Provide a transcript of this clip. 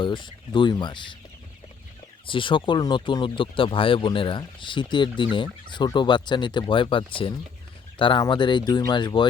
বয়স 2 মাস। যে সকল নতুন উদ্যোক্তা ভাই বোনেরা শীতের দিনে ছোট বাচ্চা নিতে ভয় পাচ্ছেন, তারা আমাদের এই 2 মাস বয়স।